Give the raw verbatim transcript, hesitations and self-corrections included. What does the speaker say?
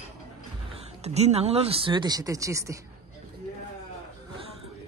འདི ནང ལོགས ལ བཟོས ཏེ ཤི ཏེ ཅིས ཏེ།